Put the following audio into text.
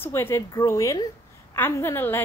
With it growing, I'm gonna let